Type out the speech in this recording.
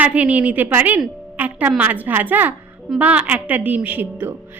সাথে নিয়ে নিতে পারেন একটা মাছ ভাজা বা একটা ডিম সিদ্ধ।